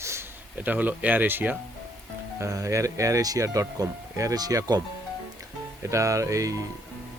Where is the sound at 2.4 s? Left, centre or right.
Right.